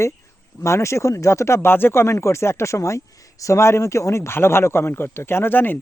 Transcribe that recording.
মানুষ এখন যতটা বাজে কমেন্ট করছে, একটা সময় সুমাইয়া রিমুকে অনেক ভালো ভালো কমেন্ট করতো। কেন জানেন?